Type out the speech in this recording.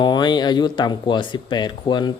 อยอายุต่ำกว่า 18 ควร